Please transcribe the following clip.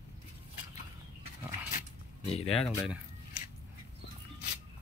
Nhì đé trong đây nè.